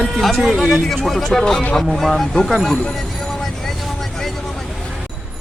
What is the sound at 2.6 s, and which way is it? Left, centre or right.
Vehicle, centre.